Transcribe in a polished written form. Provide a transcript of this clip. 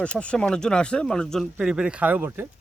সবসময় মানুষজন আসে, মানুষজন পেরে পেরে খায়ও বটে।